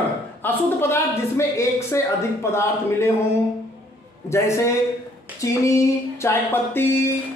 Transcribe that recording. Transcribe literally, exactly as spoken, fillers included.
अशुद्ध पदार्थ जिसमें एक से अधिक पदार्थ मिले हों, जैसे चीनी, चाय पत्ती।